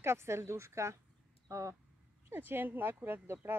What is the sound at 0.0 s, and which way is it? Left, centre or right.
A woman's voice, right.